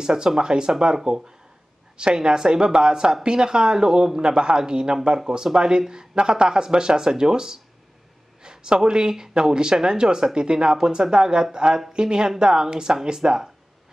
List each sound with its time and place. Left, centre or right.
0.0 s speech: right